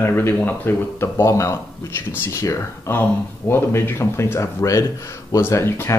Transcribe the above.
I really want to play with the ball mount, which you can see here. One of the major complaints I've read was that you can't